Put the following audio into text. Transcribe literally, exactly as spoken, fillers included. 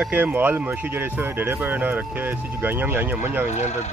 कि माल मवेशी जेह्ड़े इस डेरे पर ना रखे, इस च गाइयां बी आइयां, मंझां आइयां। ते।